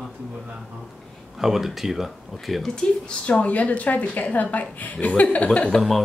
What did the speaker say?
Not too good lah, huh? How about the teeth? Okay. The teeth is strong. You want to try to get her bite? You open mouth.